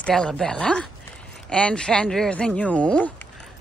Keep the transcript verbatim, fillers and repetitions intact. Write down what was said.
Stella Bella and Fenrir the new.